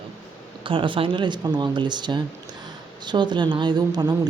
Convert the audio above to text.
Finalise பண்ணுவாங்க லிஸ்ட்டை. So அதில் நான் எதுவும் பண்ண முடியாது.